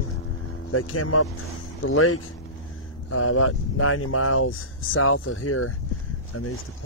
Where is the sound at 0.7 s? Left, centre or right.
Left.